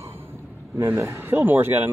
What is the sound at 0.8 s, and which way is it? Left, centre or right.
A man's voice, right.